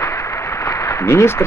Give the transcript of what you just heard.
Министр.